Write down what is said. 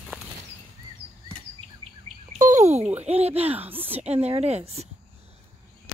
Ooh, and it bounced. And there it is.